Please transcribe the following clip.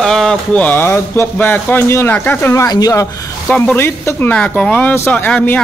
Của thuộc về coi như là các cái loại nhựa composite, tức là có sợi amian.